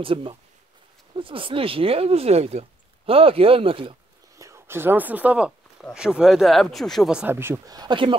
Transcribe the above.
تما ما تمسليش هي دوزي هيدا، هاك يا الماكلة. واش زعما السي مصطفى؟ شوف هذا عبد، شوف شوف اصاحبي، شوف كيما.